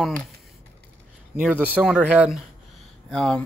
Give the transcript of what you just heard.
Near the cylinder head.